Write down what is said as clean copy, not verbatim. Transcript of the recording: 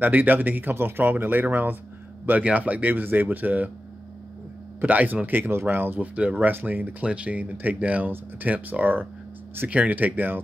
Now, I definitely think he comes on stronger in the later rounds, but again, I feel like Davis is able to put the icing on the cake in those rounds with the wrestling, the clinching, the takedowns, attempts, or securing the takedowns.